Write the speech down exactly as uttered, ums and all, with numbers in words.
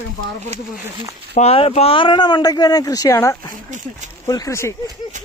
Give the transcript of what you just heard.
പാറപ്പുറത്ത് പുൽകൃഷി. പാ- പാറയുടെ മണ്ടയ്ക്ക് വരുന്ന കൃഷിയാണ്, പുൽകൃഷി.